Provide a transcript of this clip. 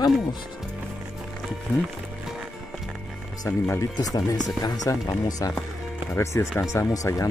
Vamos. Los animalitos también se cansan. Vamos a ver si descansamos allá.